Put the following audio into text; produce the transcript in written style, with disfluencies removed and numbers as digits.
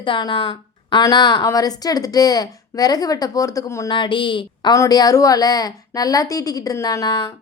தானா. ஆனால் அவன் ரெஸ்ட் எடுத்துட்டு விறகு வெட்ட போகிறதுக்கு முன்னாடி அவனுடைய அருவாளை நல்லா தீட்டிக்கிட்டு இருந்தானா.